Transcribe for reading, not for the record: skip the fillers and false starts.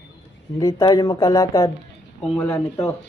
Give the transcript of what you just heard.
Hindi tayo makalakad kung wala nito.